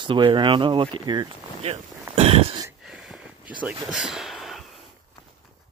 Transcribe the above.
The way around. Oh, look at here. Yeah. Just like this.